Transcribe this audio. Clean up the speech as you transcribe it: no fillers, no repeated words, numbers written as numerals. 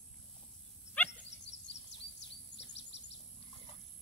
(no speech)